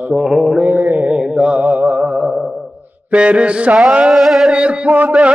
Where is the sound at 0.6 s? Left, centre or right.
Right.